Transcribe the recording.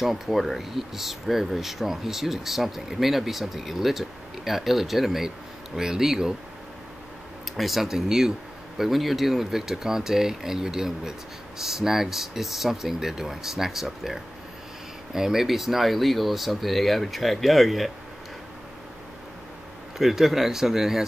Shawn Porter, he's very, very strong. He's using something. It may not be something illegitimate or illegal, or something new, but when you're dealing with Victor Conte and you're dealing with Snags, it's something they're doing. Snacks up there. And maybe it's not illegal or something they haven't tracked down yet. But it's definitely something that